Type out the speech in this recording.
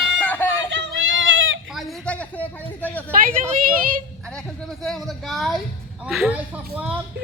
Final জিতে গেছে, final জিতে গেছে। আর এখন কমেছে আমাদের গাই, আমার ভাই সাফওয়ান।